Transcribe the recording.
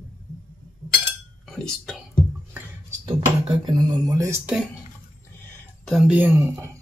Listo. Esto por acá que no nos moleste. También.